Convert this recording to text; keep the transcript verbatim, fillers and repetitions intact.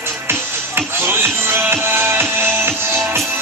Close your eyes.